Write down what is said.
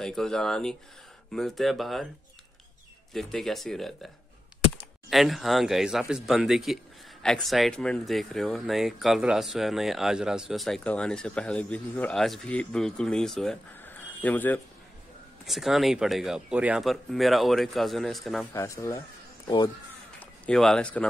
Cycle चलानी। मिलते हैं बाहर, देखते हैं कैसे रहता है। एंड हाँ गाइज, आप इस बंदे की एक्साइटमेंट देख रहे हो, नहीं कल रात सोया, नहीं आज रात सोया, साइकिल आने से पहले भी नहीं और आज भी बिल्कुल नहीं सोया। ये मुझे सिखाना ही पड़ेगा। और यहाँ पर मेरा और एक कज़न है, इसका नाम फैसल है और ये वाला इसका नाम।